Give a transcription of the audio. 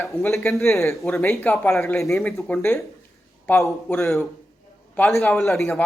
உங்களுக்கென்று ஒரு மெய்க்காப்பாளர்களை நியமித்து கொண்டு ஒரு பாதுகாவலில் நீங்கள்.